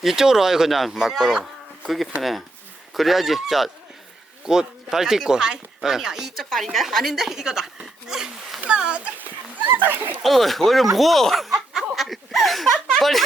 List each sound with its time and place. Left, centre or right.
0.0 s speech: centre
2.9 s speech: centre
8.0 s a sound: centre
8.6 s speech: right
9.7 s speech: right
10.2 s speech: centre